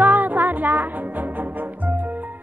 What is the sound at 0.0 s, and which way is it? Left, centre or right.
Music, right.